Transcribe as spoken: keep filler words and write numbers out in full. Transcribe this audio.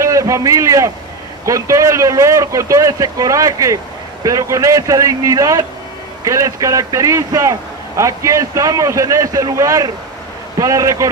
De familia, con todo el dolor, con todo ese coraje, pero con esa dignidad que les caracteriza, aquí estamos en este lugar para recordar.